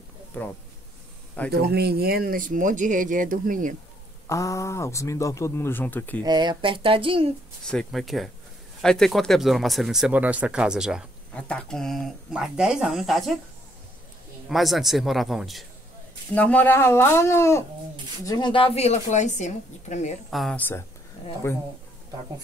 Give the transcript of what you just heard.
Pronto. Aí dos meninos, esse monte de rede é dos meninos. Ah, os meninos dormem todo mundo junto aqui. É, apertadinho. Sei como é que é. Aí tem quanto tempo, dona Marcelina, você mora nessa casa já? Já tá com mais de 10 anos, tá, Tico? Mas antes você morava onde? Nós morávamos lá no Junto da Vila, lá em cima, de primeiro. Ah, certo. É. Tá com